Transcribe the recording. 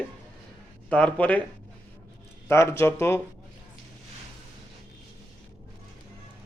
তারপরে তার যত।